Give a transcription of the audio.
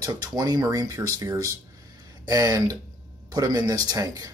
Took 20 MarinePure spheres and put them in this tank.